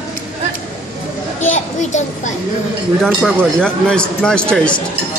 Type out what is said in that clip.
Yeah, we done quite well. We done quite well, yeah. Nice, nice taste.